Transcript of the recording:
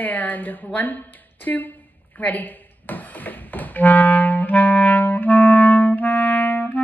And 1, 2, ready.